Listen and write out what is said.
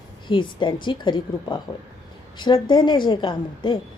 हीच त्यांची खरी कृपा होय. श्रद्धेने जे काम होते.